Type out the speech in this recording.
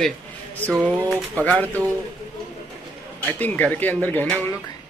सो पगार तो I think घर के अंदर गए ना वो लोग।